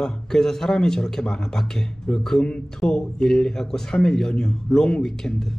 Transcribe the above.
그래서 사람이 저렇게 많아 밖에. 그리고 금, 토, 일 해갖고 3일 연휴, long weekend.